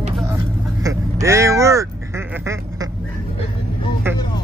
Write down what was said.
It ain't work.